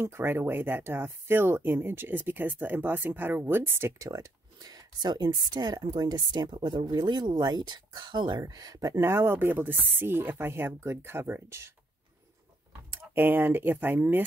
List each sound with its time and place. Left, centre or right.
0.0 s speech: right
4.0 s speech: right
9.0 s speech: right
12.9 s speech: right